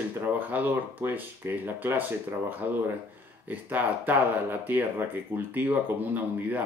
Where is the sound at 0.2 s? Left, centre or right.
Right.